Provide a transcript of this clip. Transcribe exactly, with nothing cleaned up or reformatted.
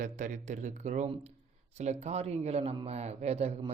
தரித்திருக்கிறோம். சில காரியங்களை நம்ம வேதாகம.